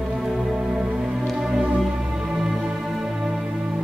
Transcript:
(no speech)